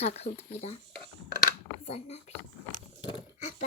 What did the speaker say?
Takıldı bir daha. Kızlar ne yapayım?